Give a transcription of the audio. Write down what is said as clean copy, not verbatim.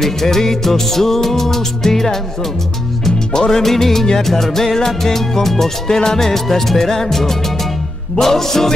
Ligerito suspirando por mi niña Carmela, que en Compostela me está esperando. Vou.